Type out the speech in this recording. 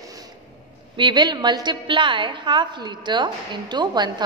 We will multiply half liter into 1000.